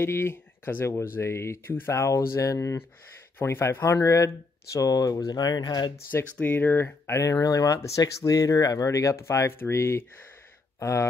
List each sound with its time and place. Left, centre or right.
0.0 s speech: left
1.7 s speech: left
2.0 s speech: left
3.3 s speech: left
4.7 s speech: left
6.4 s speech: left
7.2 s speech: left
9.5 s speech: left